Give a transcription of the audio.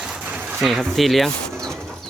นี่ครับที่เลี้ยง